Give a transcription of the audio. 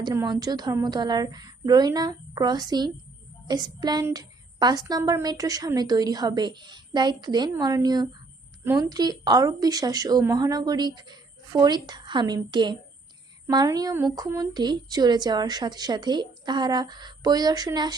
মঞ্চ ধর্মতলার ডোরিনা crossing Esplanade ৫ নম্বর মেট্রোর সামনে তৈরি হবে। দায়িত্ব দেন মাননীয় মন্ত্রী অরূপ বিশ্বাস ও মহানাগরিক ফরিদ হামিমকে। মাননীয় মুখ্যমন্ত্রী চলে যাওয়ার সাথে সাথেই তাহারা পরিদর্শনে আসে।